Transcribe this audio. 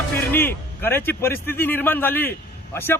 पेरणी करायची परिस्थिती निर्माण झाली. अशा.